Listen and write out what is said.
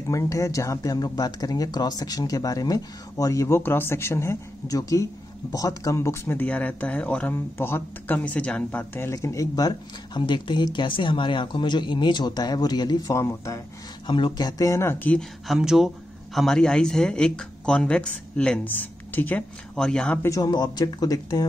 Segment है जहां पे हम लोग बात करेंगे क्रॉस सेक्शन के बारे में, और ये वो क्रॉस सेक्शन है जो कि बहुत कम बुक्स में दिया रहता है और हम बहुत कम इसे जान पाते हैं। लेकिन एक बार हम देखते हैं कैसे हमारे आंखों में जो इमेज होता है वो रियली फॉर्म होता है। हम लोग कहते हैं ना कि हम जो हमारी आईज है एक कॉन्वेक्स लेंस, ठीक है, और यहाँ पे जो हम ऑब्जेक्ट को देखते हैं।